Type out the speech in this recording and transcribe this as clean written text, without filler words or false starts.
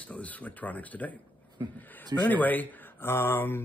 Those electronics today. But anyway,